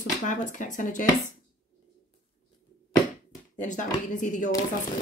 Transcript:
Subscribe, let's connect energies. The energy that I'm reading is either yours or somebody.